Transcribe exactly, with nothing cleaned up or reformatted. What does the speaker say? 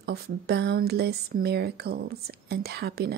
of boundless miracles and happiness.